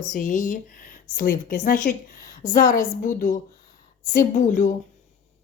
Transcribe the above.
Цієї сливки. Значить, зараз буду цибулю.